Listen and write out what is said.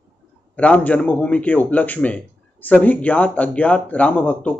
राम जन्मभूमि के उपलक्ष्य में सभी ज्ञात अज्ञात राम भक्तों।